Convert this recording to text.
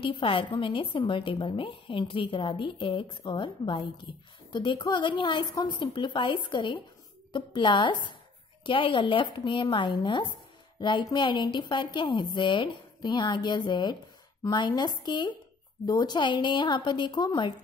Identifier को मैंने symbol table में एंट्री करा दी एक्स और वाई की। तो देखो अगर यहाँ इसको हम सिंप्लीफाइज करें तो प्लस क्या आएगा, लेफ्ट में है माइनस, राइट में आइडेंटिफायर क्या है जेड, तो यहाँ आ गया जेड, माइनस के दो चाइल्ड है यहाँ पर देखो,